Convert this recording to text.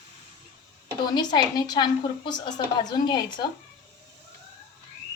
दोन्ही साईडने छान खुरपूस असं भाजून घ्यायचं.